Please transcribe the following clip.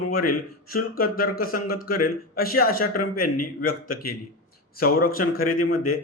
वरील शुल्क तर्कसंगत करेल, अशी आशा ट्रम्प यांनी व्यक्त केली. संरक्षण खरेदीमध्ये.